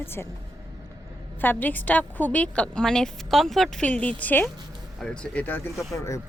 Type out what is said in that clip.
ফ্যাব্রিক্সটা খুবই মানে comfort feel দিচ্ছে। আর এটা কিন্তু আপনার।